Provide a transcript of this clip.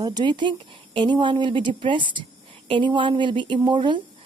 Do you think anyone will be depressed? Anyone will be immoral?